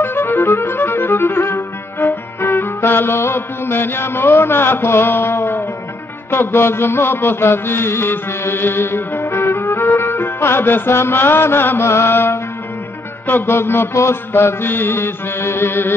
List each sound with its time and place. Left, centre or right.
0.0 s music: left
13.3 s mantra: left